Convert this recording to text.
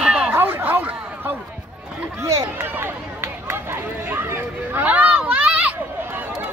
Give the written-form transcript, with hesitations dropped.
Hold it, hold it, hold it. Yeah. Come on, Wyatt!